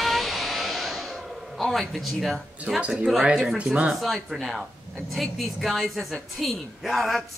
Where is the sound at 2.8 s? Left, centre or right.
Right.